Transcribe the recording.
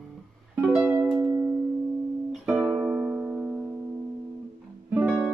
(no speech)